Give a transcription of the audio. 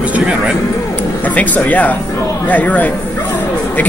Was G-Man, right? I think so, yeah. Yeah, you're right. It